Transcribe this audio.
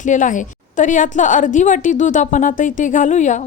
आहे. तर यातलं अर्धी वाटी दूध आपण आता इथे घालूया.